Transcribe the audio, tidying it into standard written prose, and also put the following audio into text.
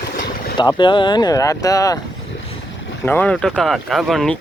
તો આપણે હવે ને રાધા 99% ગાભણ.